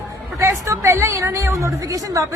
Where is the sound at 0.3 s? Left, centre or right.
Right.